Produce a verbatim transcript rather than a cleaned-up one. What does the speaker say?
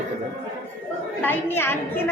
ताईंनी आणखीन.